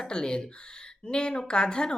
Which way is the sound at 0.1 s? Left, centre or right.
Left.